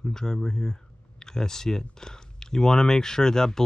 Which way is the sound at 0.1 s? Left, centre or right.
Centre.